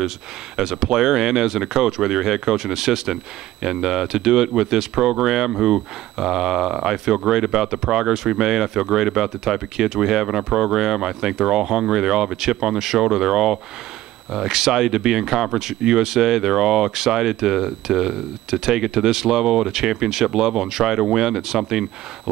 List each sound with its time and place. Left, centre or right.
0.6 s speech: centre